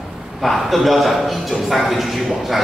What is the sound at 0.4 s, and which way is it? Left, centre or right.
A man's voice, centre.